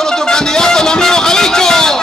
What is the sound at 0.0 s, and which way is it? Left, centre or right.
Music, centre.